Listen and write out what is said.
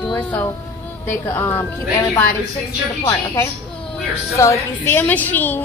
Do it so they could keep everybody 6 feet apart, okay? So if you see a machine.